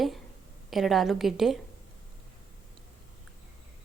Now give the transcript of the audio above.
2 ಆಲೂಗೆಡ್ಡೆ.